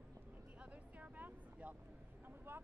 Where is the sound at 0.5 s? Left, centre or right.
Right.